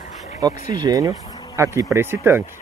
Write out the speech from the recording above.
oxigênio aqui para esse tanque.